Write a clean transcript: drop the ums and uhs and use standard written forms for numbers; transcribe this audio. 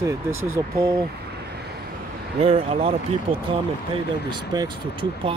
This is a pole where a lot of people come and pay their respects to Tupac.